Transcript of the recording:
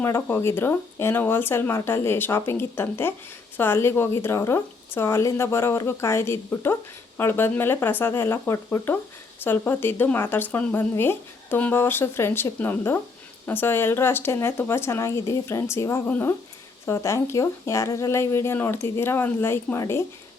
ಮಾಡೋಕೆ ಹೋಗಿದ್ರು. ಏನೋ ಹೋಲ್ಸೇಲ್ ಮಾರ್ಟಲ್ಲಿ ಶಾಪಿಂಗ್ ಇತ್ತಂತೆ. ಸೊ ಅಲ್ಲಿಗೆ ಹೋಗಿದ್ರು ಅವರು. ಸೊ ಅಲ್ಲಿಂದ ಬರೋವರೆಗೂ ಕಾಯ್ದಿದ್ಬಿಟ್ಟು ಅವಳು ಬಂದಮೇಲೆ ಪ್ರಸಾದ ಎಲ್ಲ ಕೊಟ್ಬಿಟ್ಟು ಸ್ವಲ್ಪ ಹೊತ್ತಿದ್ದು ಮಾತಾಡ್ಸ್ಕೊಂಡು ಬಂದ್ವಿ. ತುಂಬ ವರ್ಷದ ಫ್ರೆಂಡ್ಶಿಪ್ ನಮ್ಮದು. ಸೊ ಎಲ್ಲರೂ ಅಷ್ಟೇ, ತುಂಬ ಚೆನ್ನಾಗಿದ್ದೀವಿ ಫ್ರೆಂಡ್ಸ್ ಇವಾಗೂ. So thank you. ಯಾರ್ಯಾರೆಲ್ಲ ಈ ವಿಡಿಯೋ ನೋಡ್ತಿದ್ದೀರಾ, ಒಂದು ಲೈಕ್ ಮಾಡಿ.